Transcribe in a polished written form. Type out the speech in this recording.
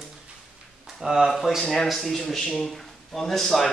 Place an anesthesia machine on this side.